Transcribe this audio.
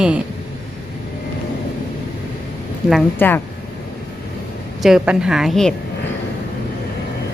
หลังจาก เจอปัญหาเห็ด